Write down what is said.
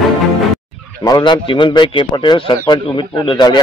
મારું નામ ચિમનભાઈ કે પટેલ, સરપંચ, ઉમેદપુર દધાલિયા.